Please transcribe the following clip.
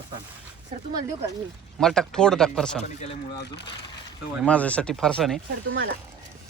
Sir, तुम्हाला देऊ का मी? मला टाक, थोडं टाक फरसाण. केल्यामुळे अजून माझ्यासाठी फरसाण आहे. सर, तुम्हाला.